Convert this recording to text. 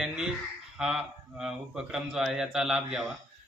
त्यांनी हा उपक्रम जो आहे याचा लाभ घ्यावा.